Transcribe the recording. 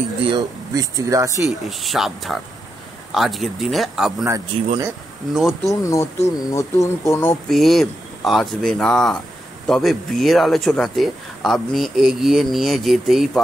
দিয়ে বৃশ্চিক রাশি সাবধান। আজকের দিনে আপনার জীবনে নতুন নতুন নতুন কোনো প্রেম আসবে না, তবে বিয়ের আলোচনাতে আপনি এগিয়ে নিয়ে যেতেই।